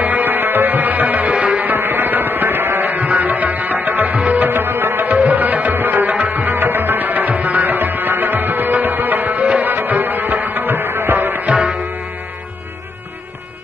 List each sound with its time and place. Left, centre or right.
0.0 s music: right
4.5 s music: right